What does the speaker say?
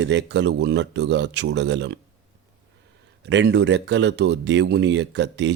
రెక్కలు ఉన్నట్టుగా చూడగలం. రెండు రెక్కలతో దేవుని యొక్క